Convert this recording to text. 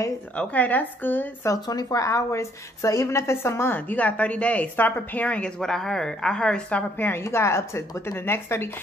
Okay, that's good. So 24 hours. So even if it's a month, you got 30 days. Start preparing is what I heard. I heard start preparing. You got up to within the next 30.